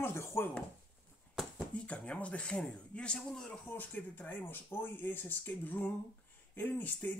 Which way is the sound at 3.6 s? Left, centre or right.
Left.